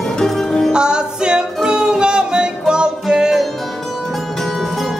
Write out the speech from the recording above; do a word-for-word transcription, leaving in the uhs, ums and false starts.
Há sempre um homem qualquer.